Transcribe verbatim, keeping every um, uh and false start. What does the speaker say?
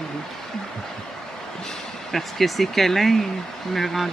Parce que ces câlins me rendent.